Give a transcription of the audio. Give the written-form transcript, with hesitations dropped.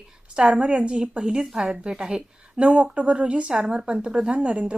Starmer यांची ही पहिलीच भारत भेट आहे. 9 ऑक्टोबर रोजी स्टारमर पंतप्रधान नरेंद्र.